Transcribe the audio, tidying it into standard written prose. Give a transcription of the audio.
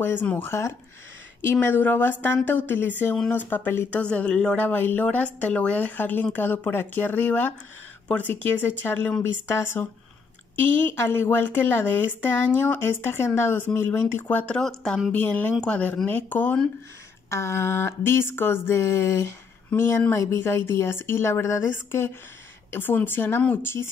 Puedes mojar. Y me duró bastante. Utilicé unos papelitos de Lora Bailoras. Te lo voy a dejar linkado por aquí arriba por si quieres echarle un vistazo. Y al igual que la de este año, esta agenda 2024 también la encuaderné con discos de Me and My Big Ideas. Y la verdad es que funciona muchísimo.